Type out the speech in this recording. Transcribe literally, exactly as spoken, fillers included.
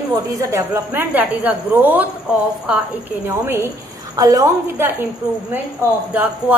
What is a development? That is a growth of our economy along with the improvement of the quality.